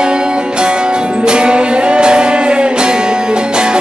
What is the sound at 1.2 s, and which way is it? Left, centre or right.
Music, right.